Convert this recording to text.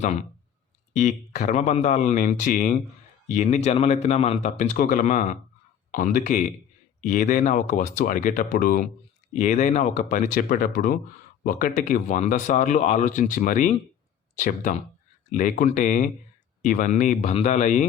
ఈ కర్మబంధాల నుంచి ఎన్ని జన్మలెత్తినా మనం తప్పించుకోగలమా? అందుకే ఏదైనా ఒక వస్తువు అడిగేటప్పుడు, ఏదైనా ఒక పని చెప్పేటప్పుడు ఒకటికి 100 సార్లు ఆలోచించి మరీ చెప్దాం. లేకుంటే ఇవన్నీ బంధాలయ్యి.